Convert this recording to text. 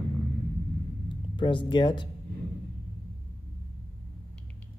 Press get.